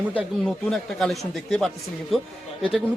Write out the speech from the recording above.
একদম নতুন একটা কালেকশন দেখতেই পারতেছেন কিন্তু এটা কিন্তু।